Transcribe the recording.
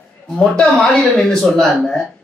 மொட்டை மாடியில நின்று சொன்னா என்ன?